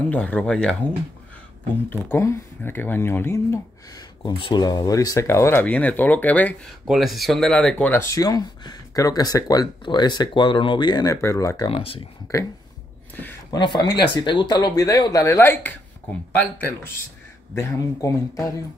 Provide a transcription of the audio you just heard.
@yahoo.com. Mira qué baño lindo. Con su lavadora y secadora. Viene todo lo que ve, con la excepción de la decoración. Creo que ese cuadro no viene, pero la cama sí. ¿Ok? Bueno, familia, si te gustan los videos, dale like, compártelos. Déjame un comentario.